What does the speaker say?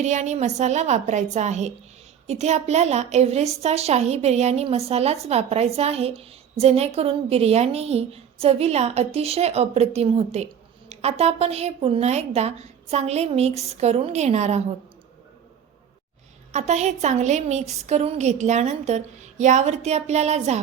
बिर्याणी मसाला वापरायचा आहे. इथे आपल्याला एव्हरेस्टचा शाही बिर्याणी मसालाच वापरायचा आहे, जेणेकरून बिर्याणी ही चवीला अतिशय अप्रतिम होते. आता आपण हे पुन्हा एकदा चांगले मिक्स करून घेणार आहोत. आता हे चांगले मिक्स करून घेतल्यानंतर यावरती आपल्याला